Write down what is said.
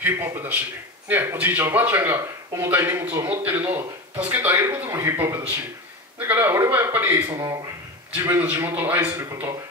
ヒップホップだし、ね、おじいちゃんおばあちゃんが重たい荷物を持ってるのを助けてあげることもヒップホップだし、だから俺はやっぱりその自分の地元を愛すること。